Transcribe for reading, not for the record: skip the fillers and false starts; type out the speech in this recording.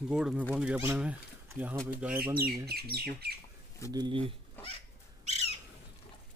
गोड़ में पहुंच गया अपने में। यहाँ पे गाय बंधी है इनको दिल्ली।